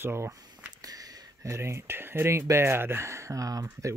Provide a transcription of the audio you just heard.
So it ain't bad. It